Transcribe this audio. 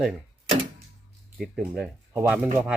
เลยนี่ ติดตึมเลย เพราะว่ามันบ่ผ่าน